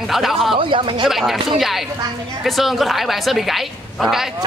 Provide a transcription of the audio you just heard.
Đỡ đau hơn. Các bạn nhặt xuống dài, cái xương có thể bạn sẽ bị gãy. Ok.